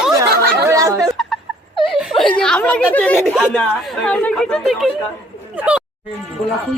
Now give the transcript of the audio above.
আমরা কিছু। আমরা কিছু। গোলাপ ফুল।